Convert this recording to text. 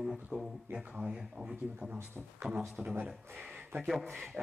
Takovou, jaká je, a uvidíme, kam nás to dovede. Tak jo.